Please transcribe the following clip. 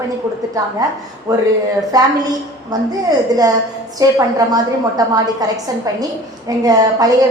பண்ணி கொடுத்துட்டாங்க. ஒரு ஃபேமிலி வந்து இதில் ஸ்டே பண்ணுற மாதிரி மொட்டை மாடி கரெக்ஷன் பண்ணி எங்கள் பழைய.